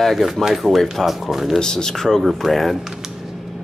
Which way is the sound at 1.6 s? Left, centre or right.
Left.